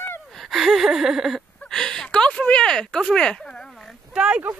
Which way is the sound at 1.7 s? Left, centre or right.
Centre.